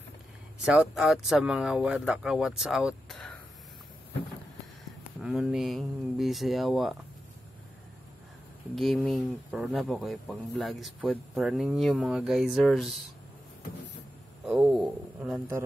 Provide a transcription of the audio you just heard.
Shout out sa mga wala ka watch out. Muni Bisayawa Gaming, pero na pa ko pang vlogs pod para ninyo mga guysers. Oh, lantar.